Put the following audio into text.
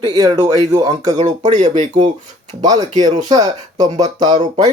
25 ಅಂಕಗಳು ಪಡೆಯಬೇಕು. ಬಾಲಕಿಯರು ಸಹ 96.